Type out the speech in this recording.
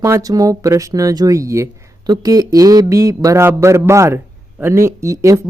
પાંચમો પ્રશ્ન જોઈએ તો કે AB બરાબર 12 અને EF.